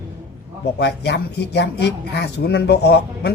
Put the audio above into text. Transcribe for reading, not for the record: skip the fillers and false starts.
บอกว่าย้ำอีก ย้ำอีก 50 มันบ่ออกมัน